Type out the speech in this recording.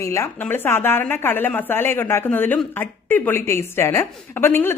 നമ്മൾ സാധാരണ കടല മസാലയൊക്കെ ഉണ്ടാക്കുന്നതിലും അടിപൊളി ടേസ്റ്റാണ്. അപ്പം നിങ്ങൾ